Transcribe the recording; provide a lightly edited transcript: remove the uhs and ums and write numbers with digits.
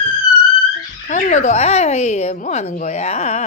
칼로도 아이 뭐 하는 거야?